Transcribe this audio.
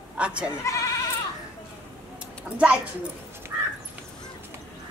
अच्छा ले, हम जाइ छी।